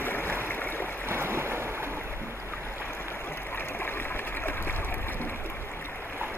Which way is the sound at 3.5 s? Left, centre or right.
Left.